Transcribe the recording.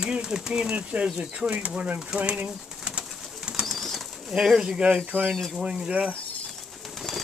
Use the peanuts as a treat when I'm training. Here's a guy trying his wings out.